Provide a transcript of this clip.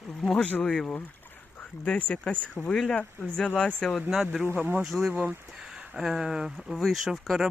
Можливо, десь якась хвиля взялася, одна, друга, можливо, вийшов корабель.